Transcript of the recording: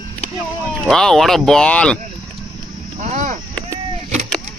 Wow, what a ball.